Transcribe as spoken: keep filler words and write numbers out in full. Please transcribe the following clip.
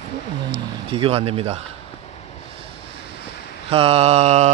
음, 비교가 안 됩니다. 하...